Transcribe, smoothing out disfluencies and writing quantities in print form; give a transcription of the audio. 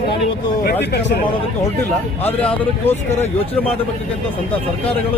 ನಾನಿವತ್ತು ರಾಜಕಾರಣ ಮಾಡೋದಕ್ಕೆ ಹೊರಟಿಲ್ಲ. ಆದ್ರೆ ಅದಕ್ಕೋಸ್ಕರ ಯೋಚನೆ ಮಾಡಬೇಕಂತ ಸರ್ಕಾರಗಳು.